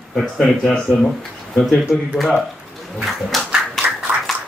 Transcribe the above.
ఖచ్చితంగా చేస్తాను. ప్రతి ఒక్కరికి కూడా నమస్కారం.